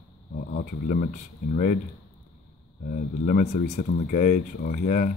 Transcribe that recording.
are out of limit in red. The limits that we set on the gauge are here.